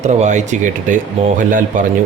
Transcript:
വായിച്ചു കേട്ടിട്ട് മോഹൻലാൽ പറഞ്ഞു.